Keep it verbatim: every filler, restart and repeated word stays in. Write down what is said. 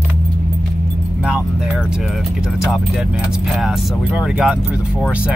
Mountain there to get to the top of Dead Man's Pass. So we've already gotten through the forest section.